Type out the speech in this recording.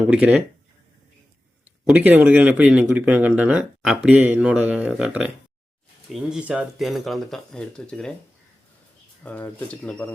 குடிக்கிறேன் குடிக்கிறேன் குடிக்கிறேன். எப்படி நீ குடிப்பேன் கண்டேன்னா அப்படியே என்னோட காட்டுறேன். இஞ்சி சாறு தேன் கலந்துட்டான், எடுத்து வச்சுக்கிறேன். எடுத்து வச்சுட்டு பாருங்கள்.